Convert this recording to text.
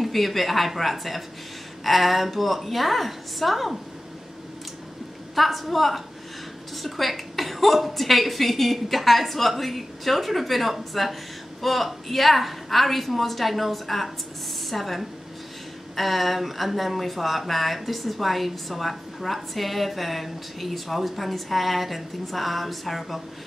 Be a bit hyperactive. But yeah, so that's what, just a quick update for you guys, what the children have been up to. But yeah, our Ethan was diagnosed at 7. And then we thought, right, this is why he was so hyperactive and he used to always bang his head and things like that. It was terrible.